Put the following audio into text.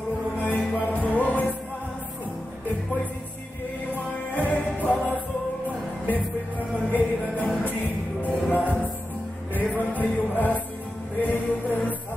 E guardou o espaço, depois encilhei uma égua lazoa, me fui pra mangueira dar um tiro de laço, levantei o braço e mandei o trançar.